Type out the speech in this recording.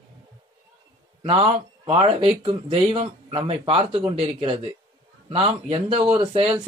நாம் வாழ வைக்கும் தெய்வம் நம்மை பார்த்து கொண்டிருக்கிறது. நாம் எந்த ஒரு செயல்.